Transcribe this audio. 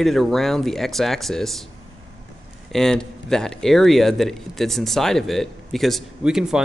Around the x-axis, and that area that's inside of it, because we can find